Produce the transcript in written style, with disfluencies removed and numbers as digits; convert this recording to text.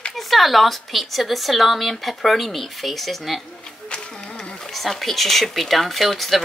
It's our last pizza, the salami and pepperoni meat feast, isn't it? It's how pizza should be done, filled to the